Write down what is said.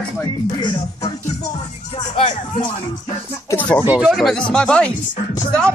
Get the fuck off. What are you talking about? This is my bike. Stop.